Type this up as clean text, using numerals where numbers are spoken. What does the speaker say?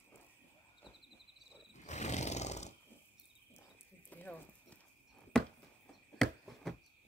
Good girl.